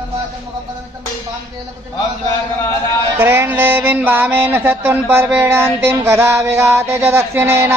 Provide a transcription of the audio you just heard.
क्रेण देवीं वामेन शत्रुन् परवेणान्तिं गदा विघाते च दक्षिणेन।